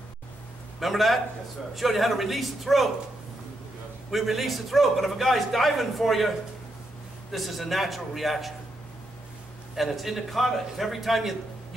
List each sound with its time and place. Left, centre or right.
0.7 s a man's voice: centre
4.1 s a man's voice: centre
9.8 s a man's voice: centre